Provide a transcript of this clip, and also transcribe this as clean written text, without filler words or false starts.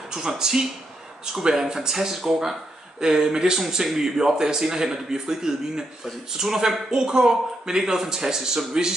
2010 skulle være en fantastisk årgang. Men det er sådan nogle ting, vi opdager senere hen, når de bliver frigivet vinene. Præcis. Så 2005, ok, men ikke noget fantastisk. Så hvis I